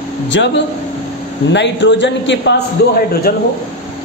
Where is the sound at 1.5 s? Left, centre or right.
Left.